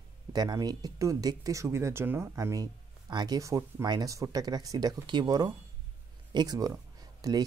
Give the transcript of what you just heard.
দেন আমি একটু দেখতে সুবিধার জন্য আমি আগে 4 মাইনাস 4টাকে রাখছি। দেখো কি বড়, এক্স বড়, তাহলে।